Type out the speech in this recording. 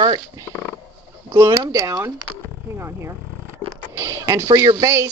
Start gluing them down. Hang on here. And for your base,